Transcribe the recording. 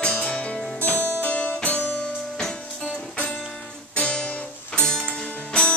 (no speech)